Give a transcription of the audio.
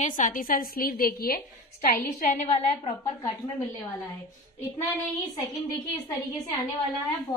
साथ ही साथ स्लीव देखिए स्टाइलिश रहने वाला है, प्रॉपर कट में मिलने वाला है। इतना नहीं, सेकंड देखिए इस तरीके से आने वाला है।